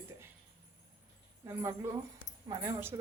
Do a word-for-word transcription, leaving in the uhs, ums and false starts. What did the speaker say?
ನನ್ನ ಮಗಳು ಮನೆ ವರ್ಷದ.